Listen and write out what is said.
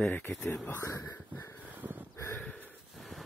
Bereketine bak.